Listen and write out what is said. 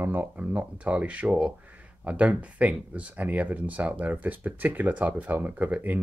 or not, I'm not entirely sure. I don't think there's any evidence out there of this particular type of helmet cover in